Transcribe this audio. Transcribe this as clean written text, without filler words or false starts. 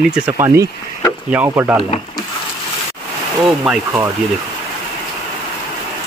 नीचे से पानी यहाँ ऊपर डालना है। ओ my God, ये देखो।